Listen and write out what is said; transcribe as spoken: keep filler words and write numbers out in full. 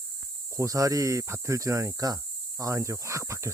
고사리 밭을 지나니까 아, 이제 확 바뀌었어요.